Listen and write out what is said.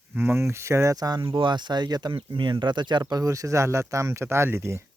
मग शेळ्याचा अनुभव असा आहे की आता मेंढरा तर 4-5 वर्ष झाला, आता आमच्यात आली ती.